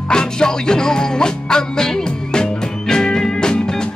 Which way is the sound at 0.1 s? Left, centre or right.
Left.